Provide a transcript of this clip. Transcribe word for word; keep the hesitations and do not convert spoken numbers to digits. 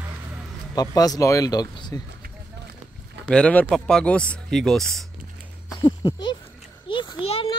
Papa's loyal dog. See, wherever Papa goes, he goes. If if we are